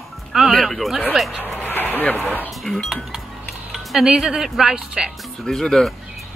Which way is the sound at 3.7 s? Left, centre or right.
Centre.